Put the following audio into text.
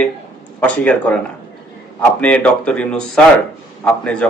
অস্বীকার করে না। আপনি ডক্টর ইউনূস স্যার, আপনি।